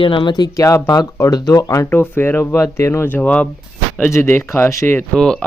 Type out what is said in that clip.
નીચેનામાંથી કયા ભાગ અડધો આંટો ફેરવવા તેનો જવાબ જ દેખાશે? તો.